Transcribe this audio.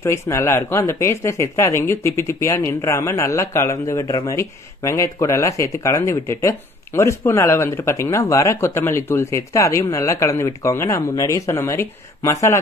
Wise நல்லா இருக்கும். அந்த பேஸ்ட்டை சேர்த்து அதை எங்கேயும் திப்பி திப்பியாக நின்றாமல் நல்லா கலந்து விடுற மாதிரி வெங்காயத்து கூட எல்லாம் சேர்த்து கலந்து விட்டுட்டு ஒரு ஸ்பூன் அளவு வந்துட்டு பார்த்தீங்கன்னா வர கொத்தமல்லி தூள் சேர்த்துட்டு அதையும் நல்லா கலந்து விட்டுக்கோங்க. நான் முன்னாடியே சொன்ன மாதிரி மசாலா.